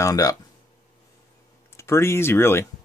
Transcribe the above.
Up. It's pretty easy, really.